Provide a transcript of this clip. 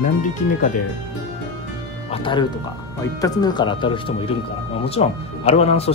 何匹目かで当たるとか、まあ、一発目から当たる人もいるんから、まあ、もちろんアロワナの組